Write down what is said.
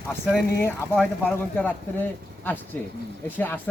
আশ্রয় নিয়ে আবার হয়তো 12 ঘন্টা রাত্রে আসছে, এসে।